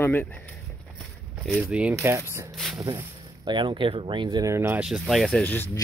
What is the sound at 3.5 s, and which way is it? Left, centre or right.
Speech, right.